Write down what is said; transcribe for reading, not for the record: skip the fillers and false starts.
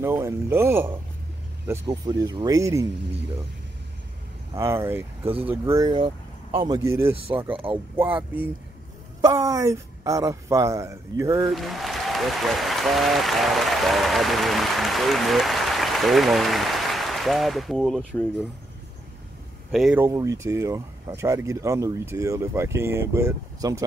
Know and love. Let's go for this rating meter. All right, because it's a grail, I'm gonna get this sucker a whopping 5 out of 5. You heard me? That's right, a 5 out of 5. I've been wanting to see so much, so long. Tried to pull a trigger. Paid over retail. I try to get it under retail if I can, but sometimes.